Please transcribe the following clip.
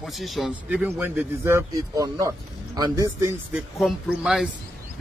Positions, even when they deserve it or not. And these things, they compromise.